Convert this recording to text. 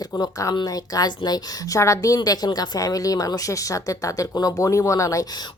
কোনো কাম নাই, কাজ নাই, সারাদিন দেখেন গা ফ্যামিলি মানুষের সাথে তাদের কোনো বনিবনা নাই।